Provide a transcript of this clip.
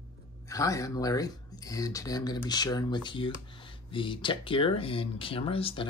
Hi, I'm Larry, and today I'm going to be sharing with you the tech gear and cameras that